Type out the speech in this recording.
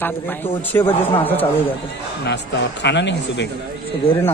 तो 6 बजे से नाश्ता चालू हो जाता है। नाश्ता और खाना नहीं है सुबह का? सुबेरे।